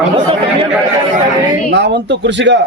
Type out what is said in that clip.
నా వంతు కృషిగా.